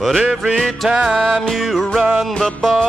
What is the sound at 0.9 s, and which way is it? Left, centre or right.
Music, right.